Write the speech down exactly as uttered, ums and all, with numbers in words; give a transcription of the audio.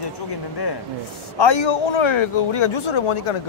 쭉 있는데 네. 아, 이거 오늘 그 우리가 뉴스를 보니까는.